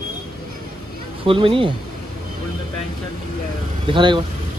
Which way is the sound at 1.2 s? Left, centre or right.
Centre.